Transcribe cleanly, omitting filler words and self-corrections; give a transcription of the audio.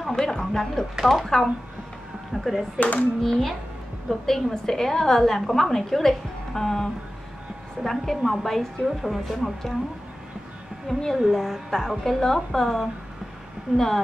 Không biết là còn đánh được tốt không, mình cứ để xem nhé. Đầu tiên thì mình sẽ làm con mắt này trước đi. Sẽ đánh cái màu base trước, thường là sẽ màu trắng, giống như là tạo cái lớp nền.